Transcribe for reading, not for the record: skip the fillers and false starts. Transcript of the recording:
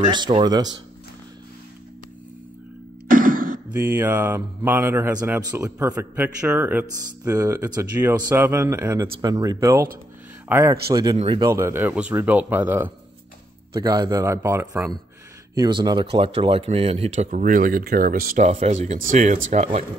Restore this. The monitor has an absolutely perfect picture. It's a G07 and it's been rebuilt. I actually didn't rebuild it. It was rebuilt by the guy that I bought it from. He was another collector like me, and he took really good care of his stuff. As you can see, it's got like